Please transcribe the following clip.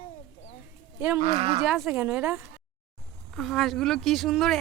এরা মুখ বুজে আছে কেন এরা? হাঁসগুলো কি সুন্দর।